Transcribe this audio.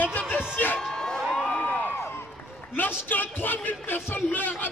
Des siècles. Lorsque 3000 personnes meurent à